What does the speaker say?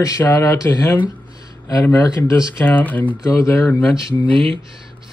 Shout out to him at American Discount, and go there and mention me.